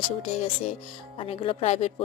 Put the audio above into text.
উঠে গেছে, অনেকগুলো প্রাইভেট।